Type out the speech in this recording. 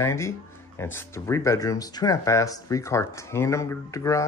And it's 3 bedrooms, 2.5 baths, 3-car tandem garage.